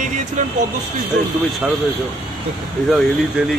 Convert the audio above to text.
গিয়েছিলেন পদ্মশ্রীর জন্য। তুমি ছাড়ো তো এসব এলি তেলি।